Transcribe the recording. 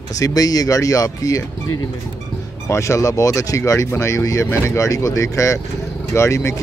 हसीब भाई, ये गाड़ी आपकी है? जी, मेरी। माशाल्लाह बहुत अच्छी गाड़ी बनाई हुई है। मैंने गाड़ी को देखा है, गाड़ी में।